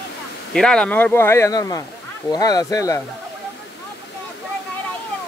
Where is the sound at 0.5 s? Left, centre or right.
Centre.